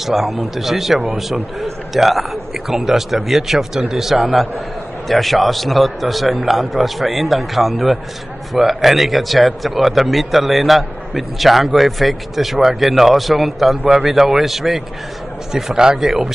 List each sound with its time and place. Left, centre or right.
0.0 s a man's voice: centre